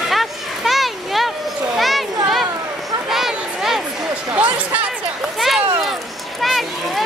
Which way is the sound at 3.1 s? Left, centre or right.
Centre.